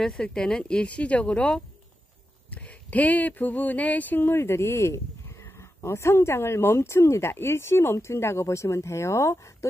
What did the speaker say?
그랬을 때는 일시적으로 대부분의 식물들이 성장을 멈춥니다. 일시 멈춘다고 보시면 돼요. 또